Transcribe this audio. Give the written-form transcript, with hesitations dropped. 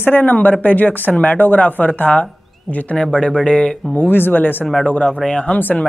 तीसरे नंबर पे जो एक सिनेमेटोग्राफर था, जितने बड़े बड़े मूवीज वाले सिनेमेटोग्राफर हैं, हम।